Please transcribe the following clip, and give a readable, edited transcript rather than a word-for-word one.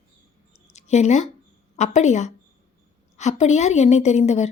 என்ன, அப்படியா? அப்படியார் என்னை தெரிந்தவர்?